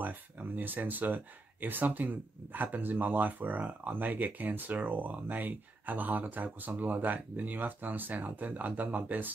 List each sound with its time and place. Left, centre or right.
0.0 s speech: right